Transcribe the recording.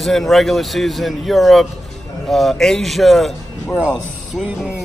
Regular season, Europe, Asia, where else? Sweden.